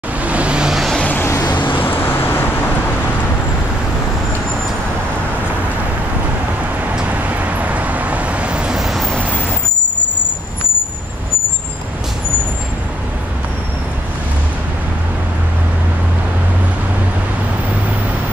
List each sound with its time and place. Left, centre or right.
0.2 s vehicle: centre
1.2 s vehicle: left
7.0 s vehicle: right; by 9.2 s centre